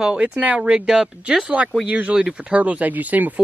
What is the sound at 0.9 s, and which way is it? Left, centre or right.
Speech, centre.